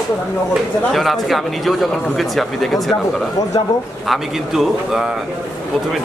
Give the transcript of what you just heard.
যেমন আজকে আমি নিজেও যখন ঢুকেছি, আপনি দেখেছেন আপনারা, আমি কিন্তু প্রথমে।